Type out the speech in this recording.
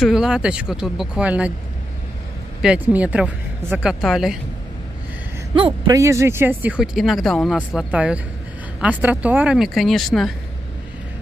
Латочку тут буквально 5 метров закатали. Ну, проезжие части хоть иногда у нас латают. А с тротуарами, конечно,